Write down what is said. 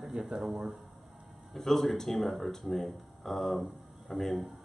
Get that award? It feels like a team effort to me. I mean,